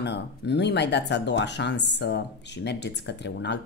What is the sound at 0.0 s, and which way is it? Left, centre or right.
Speech, left.